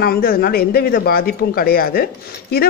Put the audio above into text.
வந்து அதனால் எந்தவித பாதிப்பும் கிடையாது. இதை